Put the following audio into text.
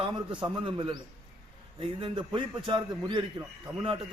ராமருக்கு சம்பந்தம் இல்லைன்னு. இந்த பொய் பிரச்சாரத்தை முறியடிக்கணும். தமிழ்நாட்டுக்கு.